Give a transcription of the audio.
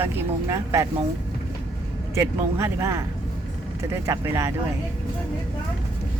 ตอนกี่โมงนะ8 โมง 7 โมง 55จะได้จับเวลาด้วย